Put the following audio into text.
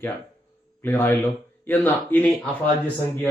Clear ആയല്ലോ? എന്നാ ഇനി അഭാജ്യ സംഖ്യ.